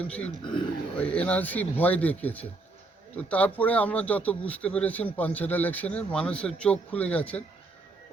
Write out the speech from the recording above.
NRC ভয় দেখিয়েছেন। তো তারপরে আমরা যত বুঝতে পেরেছেন, পঞ্চায়েত ইলেকশনে মানুষের চোখ খুলে গেছেন।